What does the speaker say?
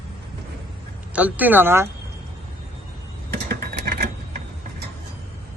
తలుపు నానా.